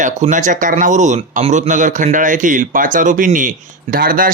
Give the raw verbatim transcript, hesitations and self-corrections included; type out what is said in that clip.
खुनाच्या कारणावरून अमृतनगर खंडाळा येथील पाच आरोपींनी धारदार.